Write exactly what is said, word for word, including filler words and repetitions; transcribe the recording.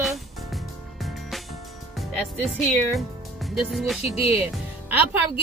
That's this here. This is what she did. I'll probably